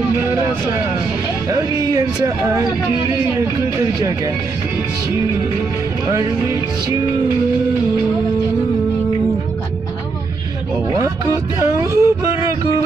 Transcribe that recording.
Merasa bagian saat diri aku terjaga. With you, or with you. Oh, aku tahu pernah ku.